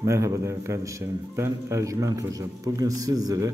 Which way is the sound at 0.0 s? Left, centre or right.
Centre.